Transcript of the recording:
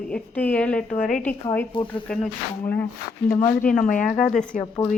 7-8 variety காய் போட்டிருக்கேன்னு வச்சுக்கோங்களேன். இந்த மாதிரி நம்ம ஏகாதசி அப்போது.